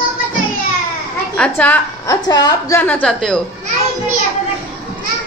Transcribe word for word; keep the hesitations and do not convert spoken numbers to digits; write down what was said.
अच्छा अच्छा, आप जाना चाहते हो?